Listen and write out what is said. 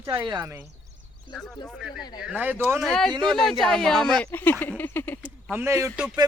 चाहिए हमें. नहीं, दो नहीं, तीनों लेंगे हम. चाहिए हमें. हमने यूट्यूब पे.